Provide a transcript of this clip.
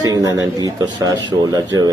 Na nandito sa Shola.